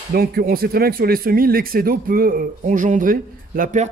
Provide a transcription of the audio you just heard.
Donc on sait très bien que sur les semis, l'excès d'eau peut engendrer la perte.